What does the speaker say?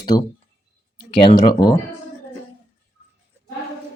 স্তূপ, কেন্দ্র ও।